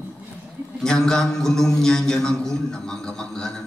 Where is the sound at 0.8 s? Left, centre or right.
Centre.